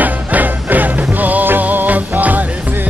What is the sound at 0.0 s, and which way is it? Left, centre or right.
Music, right.